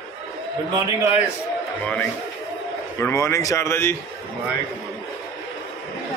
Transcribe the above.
Good morning guys. Morning, good morning Sharda ji. Good morning.